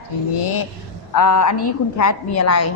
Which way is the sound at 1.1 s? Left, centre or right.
Left.